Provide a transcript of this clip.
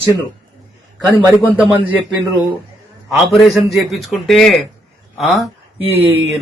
చేసిండ్రు. కానీ మరికొంతమంది చెప్పిండ్రు ఆపరేషన్ చేయించుకుంటే ఈ